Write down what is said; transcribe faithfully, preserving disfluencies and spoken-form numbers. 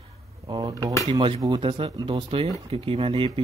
और बहुत ही मजबूत है सर दोस्तों ये, क्योंकि मैंने ये।